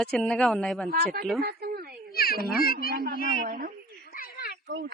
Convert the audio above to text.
చిన్నగా ఉన్నాయి బంతి చెట్లు. ఓకేనా?